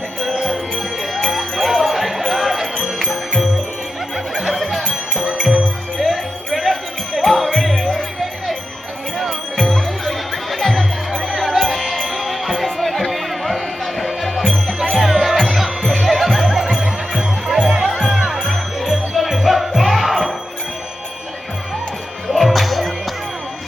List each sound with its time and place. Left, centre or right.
1.1 s music: centre
4.4 s music: centre
6.0 s music: centre
9.6 s music: centre
18.0 s music: right
18.4 s music: centre
22.3 s music: centre